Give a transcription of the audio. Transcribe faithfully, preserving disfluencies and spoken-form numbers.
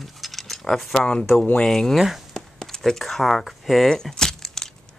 I found the wing, the cockpit.